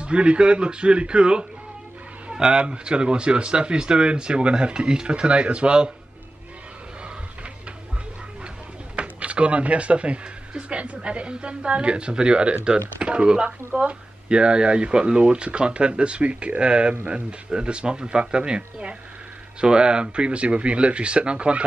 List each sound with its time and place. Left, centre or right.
0.0 s speech: right
8.9 s speech: right